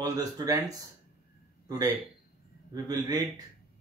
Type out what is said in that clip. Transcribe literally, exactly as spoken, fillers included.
All the students, today we will read.